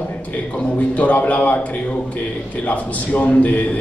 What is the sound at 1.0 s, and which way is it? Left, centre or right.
Speech, left.